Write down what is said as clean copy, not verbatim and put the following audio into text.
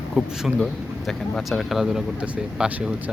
খুব সুন্দর। দেখেন বাচ্চারা খেলাধুলা করতেছে, পাশে হচ্ছে।